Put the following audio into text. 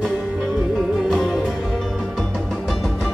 (no speech)